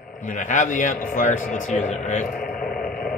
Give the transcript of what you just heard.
I mean, I have the amplifier, so let's use it, right?